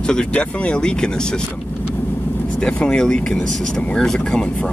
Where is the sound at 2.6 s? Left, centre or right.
Centre.